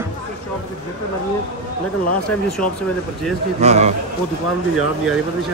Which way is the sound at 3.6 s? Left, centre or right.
Right.